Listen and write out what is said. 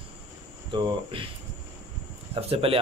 तो सबसे पहले।